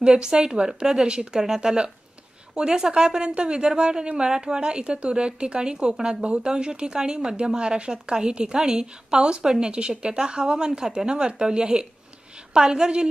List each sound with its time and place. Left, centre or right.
0.0 s a woman's voice: centre
1.4 s a woman's voice: centre